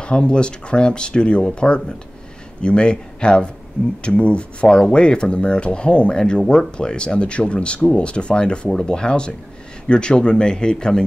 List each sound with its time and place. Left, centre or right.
0.0 s speech: left